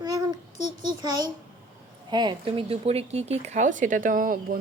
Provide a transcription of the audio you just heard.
আমি এখন কি কি খাই? হ্যাঁ, তুমি দুপুরে কি কি খাও সেটা তো।